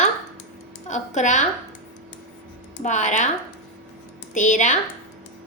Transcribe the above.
11, 12, 13.